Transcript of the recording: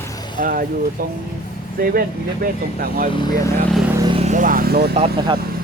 อยู่ตรงเซเว่นอีเลฟเว่นตรงเต่างอยวงเวียนนะครับอยู่ระหว่างโลตัสนะครับ